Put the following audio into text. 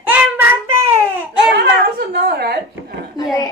Mbappe. Mbappe. Also know, right? Yeah.